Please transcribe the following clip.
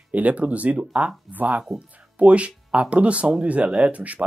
Ele é produzido a vácuo, pois a produção dos elétrons para